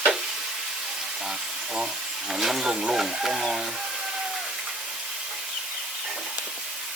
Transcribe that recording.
ตากก็ให้มันโล่งๆ จักหน่อย